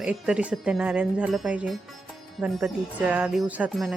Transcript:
एकतरी सत्यनारायण झालं पाहिजे गणपतीच्या दिवसात म्हणा.